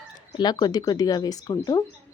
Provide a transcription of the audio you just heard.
ఇలా కొద్ది కొద్దిగా వేసుకుంటూ.